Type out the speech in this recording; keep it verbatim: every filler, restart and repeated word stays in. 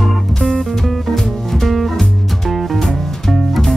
(no speech)